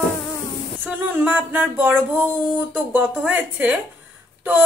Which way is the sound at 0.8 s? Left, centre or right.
Right.